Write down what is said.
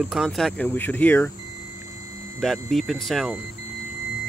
Contact, and we should hear that beeping sound.